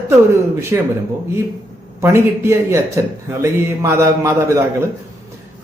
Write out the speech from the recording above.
അടുത്ത ഒരു വിഷയം വരുമ്പോൾ ഈ പണി കിട്ടിയ ഈ അച്ഛൻ അല്ലെങ്കിൽ മാതാപിതാക്കൾ.